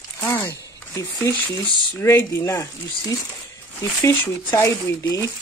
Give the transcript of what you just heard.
Hi, the fish is ready now. You see, the fish we tied with the